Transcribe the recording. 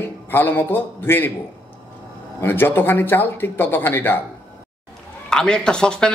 ভালো মতো ধুয়ে নিব, মানে যতখানি চাল ঠিক ততখানি ডাল। আমি একটা সসপ্যানে।